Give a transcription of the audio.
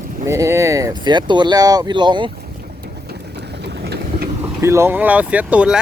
นี่เสียตูดแล้วพี่หลง พี่หลงของเราเสียตูดแล้